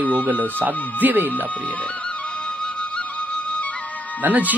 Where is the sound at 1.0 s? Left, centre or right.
Right.